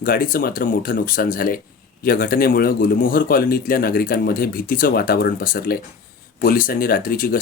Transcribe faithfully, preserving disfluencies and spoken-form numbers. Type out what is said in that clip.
गाडीचं मात्र मोठं नुकसान झालंय. या घटनेमुळे गुलमोहर कॉलनीतल्या नागरिकांमध्ये भीतीचं वातावरण पसरलंय. पोलिसांनी रात्रीची गस्त.